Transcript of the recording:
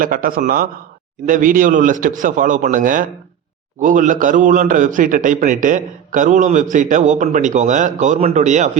கட்ட சொன்னால் இந்த வீடியோவில் உள்ள ஸ்டெப்ஸை ஃபாலோ பண்ணுங்கள். கூகுளில் கருவூலன்ற வெப்சைட்டை டைப் பண்ணிவிட்டு கருவூலம் வெப்சைட்டை ஓப்பன் பண்ணிக்கோங்க. கவர்மெண்ட்டுடைய.